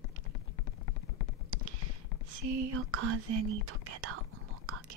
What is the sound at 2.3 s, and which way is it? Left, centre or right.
Whispering, right.